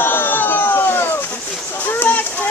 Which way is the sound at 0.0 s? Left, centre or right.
Left.